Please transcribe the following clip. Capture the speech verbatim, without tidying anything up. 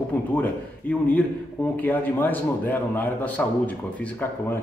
Acupuntura e unir com o que há de mais moderno na área da saúde, com a física quântica.